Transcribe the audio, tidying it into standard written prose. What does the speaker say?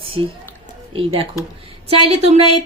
এই দেখো, চাইলে তোমরা।